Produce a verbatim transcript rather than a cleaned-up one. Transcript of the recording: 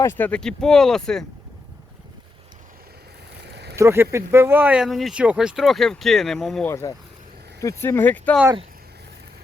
Бачите, такі полоси. Трохи підбиває, ну нічого, хоч трохи вкинемо може. Тут сім гектар.